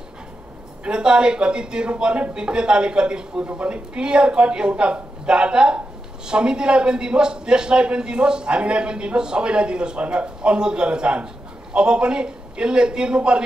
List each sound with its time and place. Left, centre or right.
0.8 s a man's voice: right